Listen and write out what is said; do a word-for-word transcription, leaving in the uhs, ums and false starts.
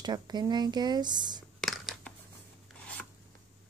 A pin, I guess.